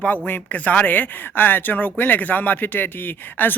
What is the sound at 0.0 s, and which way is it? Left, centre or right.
Speech, left.